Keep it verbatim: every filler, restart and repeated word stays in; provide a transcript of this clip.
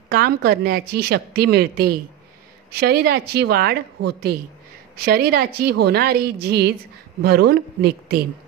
काम करण्याची शक्ती मिळते. शरीराची वाढ होते. शरीराची होणारी झीज भरून निघते.